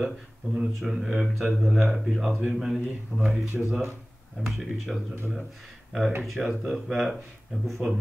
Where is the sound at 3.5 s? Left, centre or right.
Centre.